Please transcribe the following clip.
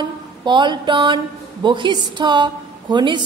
Paltan, Vashishtha, ঘনিষ্ঠ।